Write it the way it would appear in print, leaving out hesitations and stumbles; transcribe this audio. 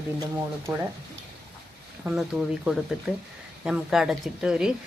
ഇതിന്റെ മുകളിൽ കൂടെ ഒന്ന് തൂവി കൊടുത്തിട്ട് നമുക്ക് അടച്ചിട്ട് ഒരു